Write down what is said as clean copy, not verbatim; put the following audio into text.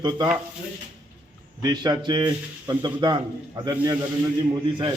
होता. देशाचे पंतप्रधान आदरणीय नरेंद्रजी मोदी साहेब.